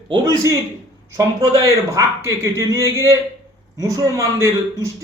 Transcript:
ওবিসির সম্প্রদায়ের ভাগকে কেটে নিয়ে গিয়ে মুসলমানদের তুষ্টি।